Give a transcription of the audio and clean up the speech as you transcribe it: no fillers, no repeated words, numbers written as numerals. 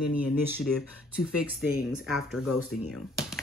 Any initiative to fix things after ghosting you.